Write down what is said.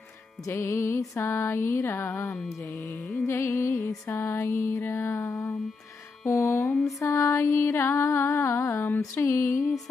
Jai Sairam Jai Jai Sairam. Om Sairam Sri.